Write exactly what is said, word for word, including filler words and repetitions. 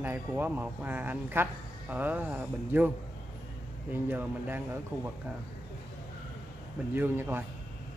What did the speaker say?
Này của một anh khách ở Bình Dương. Hiện giờ mình đang ở khu vực Bình Dương nha các bạn.